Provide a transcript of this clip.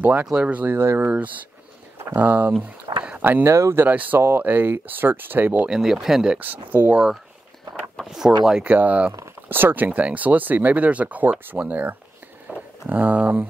Black levers, levers. I know that I saw a search table in the appendix for like searching things. So let's see, maybe there's a corpse one there.